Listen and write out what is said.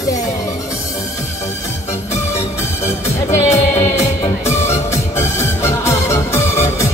多謝。